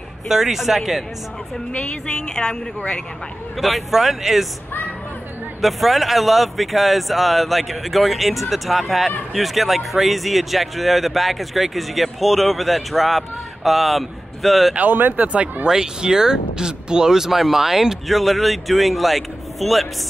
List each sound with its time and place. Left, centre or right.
0.3 s speech: centre
2.1 s speech: centre
3.5 s speech: centre
5.6 s speech: centre
14.8 s speech: right
15.2 s speech: right
15.6 s speech: centre